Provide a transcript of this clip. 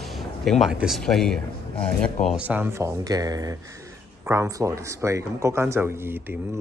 影埋 display 嘅，一個三房嘅 ground floor display，咁嗰間就2.6。